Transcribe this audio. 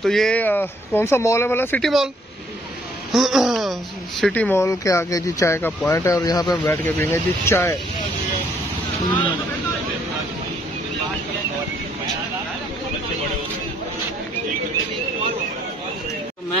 तो ये कौन सा मॉल है वाला? City mall. City mall के आगे जी चाय का पॉइंट है और यहाँ पे हम बैठ के पियेंगे जी चाय। मैं।